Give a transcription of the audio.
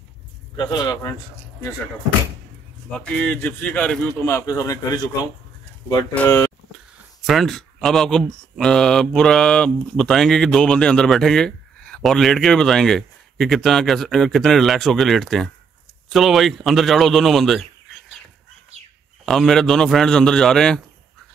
कैसा लगा फ्रेंड्स ये सेटअप? बाकी जिप्सी का रिव्यू तो मैं आपके सामने कर ही चुका हूँ, बट फ्रेंड्स अब आपको पूरा बताएंगे कि दो बंदे अंदर बैठेंगे और लेट के भी बताएंगे कि कितना कैसे कितने रिलैक्स होकर लेटते हैं। चलो भाई अंदर चढ़ो दोनों बंदे। अब मेरे दोनों फ्रेंड्स अंदर जा रहे हैं।